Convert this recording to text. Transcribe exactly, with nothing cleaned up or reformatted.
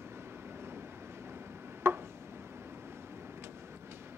(no speech)